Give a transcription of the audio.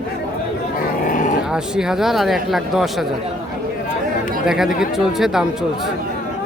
80,000 আর 1,10,000 দেখা দেখি চলছে, দাম চলছে।